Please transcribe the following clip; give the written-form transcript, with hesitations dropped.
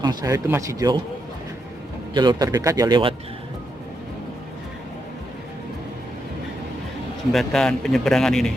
Saya itu masih jauh. Jalur terdekat ya lewat jembatan penyeberangan ini.